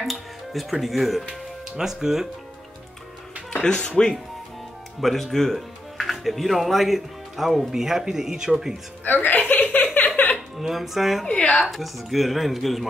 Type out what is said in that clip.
It's pretty good. That's good. It's sweet, but it's good. If you don't like it, I will be happy to eat your piece. Okay. You know what I'm saying? Yeah. This is good. It ain't as good as my